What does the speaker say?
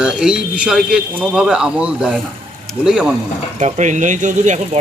এই বিষয়কে কোনোভাবে আমল দেয় না বলেই আমার মনে হয়। ডক্টর ইন্দ্রাণী চৌধুরী এখন।